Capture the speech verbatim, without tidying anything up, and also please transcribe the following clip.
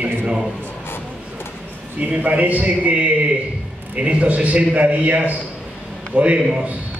No. Y me parece que en estos sesenta días podemos.